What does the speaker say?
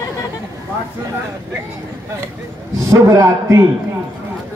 शुभ रात्रि।